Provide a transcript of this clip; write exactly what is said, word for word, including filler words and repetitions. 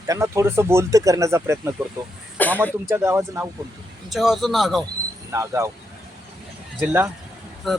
त्यांना थोडंसं बोलतं करण्याचा प्रयत्न करतो. मामा, तुमच्या गावाचं नाव कोणतं? आमच्या गावाचं नागाव. नागाव, जिल्हा? अ,